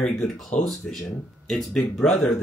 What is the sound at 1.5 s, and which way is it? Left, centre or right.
Speech, centre.